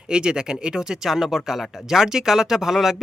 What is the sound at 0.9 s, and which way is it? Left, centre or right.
Speech, centre.